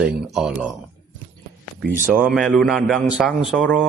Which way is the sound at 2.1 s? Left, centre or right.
Centre.